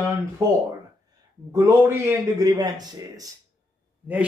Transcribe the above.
4. Glory and grievances.